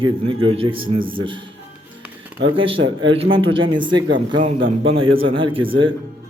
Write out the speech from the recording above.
Girdiğini göreceksinizdir. Arkadaşlar, Ercüment Hocam Instagram kanalından bana yazan herkese